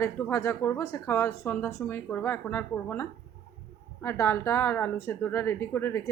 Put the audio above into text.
একটু ভাজা করব, সে খাওয়ার সন্ধ্যার সময় করবো, এখন আর করবো না। আর ডালটা আর আলু সেদ্ধটা রেডি করে রেখে।